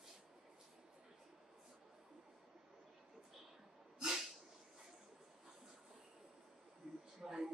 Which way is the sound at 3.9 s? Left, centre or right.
Centre.